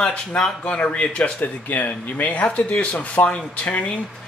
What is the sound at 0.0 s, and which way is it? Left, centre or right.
Speech, left.